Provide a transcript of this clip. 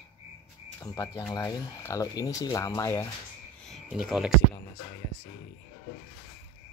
Tempat yang lain, kalau ini sih lama ya, ini koleksi lama saya sih.